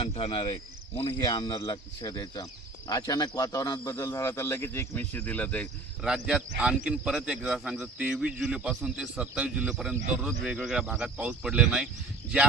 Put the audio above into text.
ठरणार आहे, म्हणून हे अंदाज लक्षात द्यायचा. अचानक वातावरणात बदल झाला तर लगेच एक मेसेज दिला जाईल. राज्यात आणखीन परत एकदा सांगतो, 23 जुलैपासून ते 27 जुलैपर्यंत दररोज वेगवेगळ्या भागात पाऊस पडले नाही. ज्या